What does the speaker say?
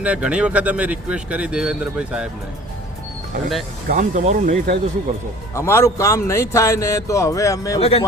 ઘણી વખત અમે રિક્વેસ્ટ કરી દેવેન્દ્રભાઈ સાહેબને અને કામ તમારું નહીં થાય તો શું કરશો? અમારું કામ નહીં થાય ને તો હવે અમે.